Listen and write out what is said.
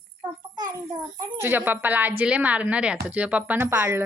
तुझ्या पप्पाला आजीले मारणार आहे आता. तुझ्या पप्पानं पाडलं.